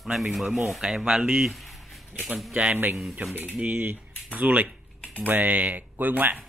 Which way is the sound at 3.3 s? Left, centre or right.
Right.